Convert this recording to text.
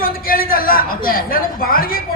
ಅಂತ ಕೇಳಿದಲ್ಲ. ಮತ್ತೆ? ನನಗೆ ಬಾಡಿಗೆ.